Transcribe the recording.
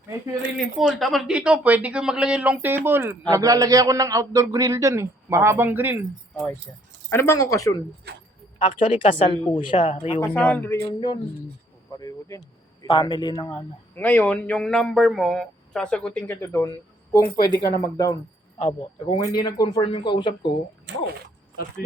May swimming pool. Tapos dito, pwede ko maglagay long table. Naglalagay ako ng outdoor grill dyan eh. Mahabang grill. Okay, sir. Ano bang okasyon? Actually, kasal po siya. Reunion. Kasal, reunion. O, pareho din. Family ng ano. Ngayon, yung number mo, sasagutin kita doon kung pwede ka na mag-down. Opo. Kung hindi nag-confirm yung kausap ko, no.